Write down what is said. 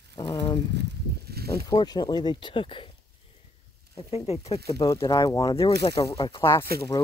Unfortunately, I think they took the boat that I wanted. There was like a classic